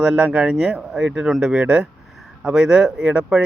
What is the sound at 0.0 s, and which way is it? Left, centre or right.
Speech, centre.